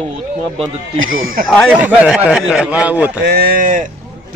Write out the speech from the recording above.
Outro com uma banda de tijolo. Aí vai outra. É.